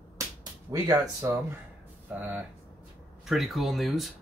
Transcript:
We got some pretty cool news.